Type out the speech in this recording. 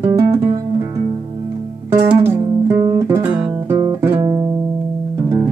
(no speech)